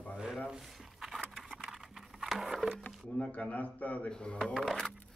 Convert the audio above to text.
Tapadera, una canasta de colador.